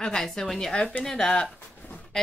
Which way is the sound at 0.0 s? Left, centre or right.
Centre.